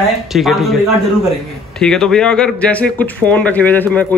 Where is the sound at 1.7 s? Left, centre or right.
Centre.